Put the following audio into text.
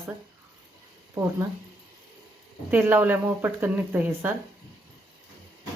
असं पूर्ण तेल लावल्यामुळं पटकन निघतं हे साल.